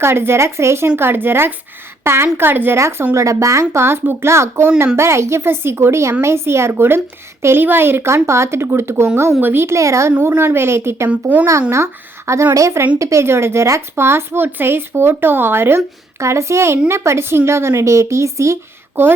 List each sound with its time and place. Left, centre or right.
0.0 s a woman's voice: right
11.1 s a woman's voice: centre
11.7 s a woman's voice: right